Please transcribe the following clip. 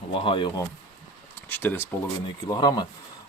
Вага його 4,5 кг.